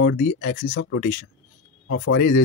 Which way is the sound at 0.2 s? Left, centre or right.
Left.